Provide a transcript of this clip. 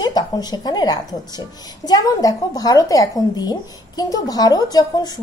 তখন সেখানে রাত হচ্ছে। যেমন দেখো, ভারতে এখন দিন, কিন্তু ভারত যখন